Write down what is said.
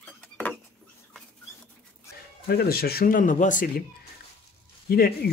Arkadaşlar şundan da bahsedeyim. Yine.